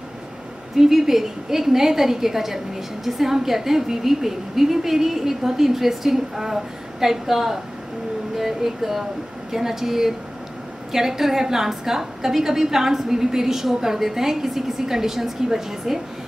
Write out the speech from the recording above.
वीवीपेरी एक नए तरीके का जर्मिनेशन जिसे हम कहते हैं वीवीपेरी। वीवीपेरी एक बहुत ही इंटरेस्टिंग टाइप का एक कहना चाहिए कैरेक्टर है प्लांट्स का। कभी कभी प्लांट्स वीवीपेरी शो कर देते हैं किसी किसी कंडीशंस की वजह से।